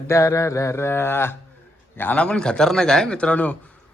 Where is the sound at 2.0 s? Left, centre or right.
Centre.